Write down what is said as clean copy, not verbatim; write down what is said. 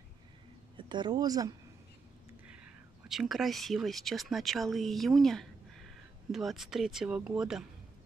Это роза. Очень красивая. Сейчас начало июня 23 года.